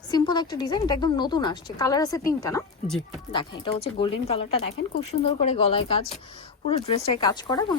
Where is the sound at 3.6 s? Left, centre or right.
Centre.